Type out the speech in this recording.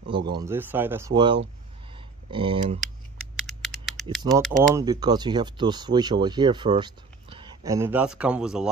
Logo on this side as well. And it's not on because you have to switch over here first. And it does come with a